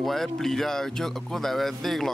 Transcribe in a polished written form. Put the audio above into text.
ဝဲပျံၤတၢ် အခိၣ်သးဝဲသ့ၣ်ကလီၤ